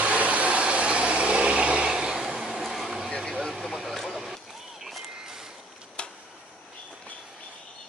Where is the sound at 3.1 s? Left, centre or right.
Centre.